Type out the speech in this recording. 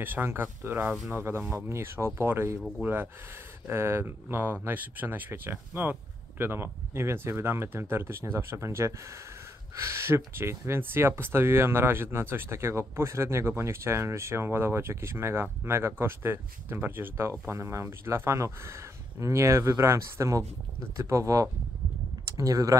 Mieszanka, która, no wiadomo, mniejsze opory i w ogóle no najszybsze na świecie. No wiadomo, im więcej wydamy, tym teoretycznie zawsze będzie szybciej. Więc ja postawiłem na razie na coś takiego pośredniego, bo nie chciałem się ładować w jakieś mega, mega koszty, tym bardziej, że te opony mają być dla fanu. Nie wybrałem systemu typowo, nie wybrałem.